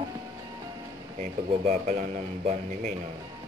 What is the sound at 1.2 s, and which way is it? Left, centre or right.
Speech, right.